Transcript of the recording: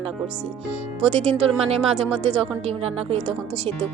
করছি। প্রতিদিন তো মানে মাঝে মধ্যে যখন ডিম রান্না করি তখন তো সেদ্ধ।